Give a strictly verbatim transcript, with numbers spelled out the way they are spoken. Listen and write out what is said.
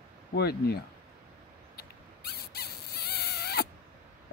Weren't you?